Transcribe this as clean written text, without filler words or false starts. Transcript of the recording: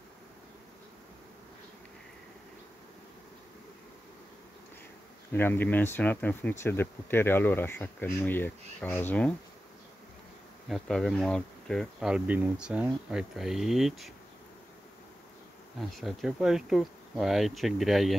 Le-am dimensionat în funcție de puterea lor, așa că nu e cazul. Iată, avem o altă albinuță, uite aici. Așa, ce faci tu? Vai, ce grea e.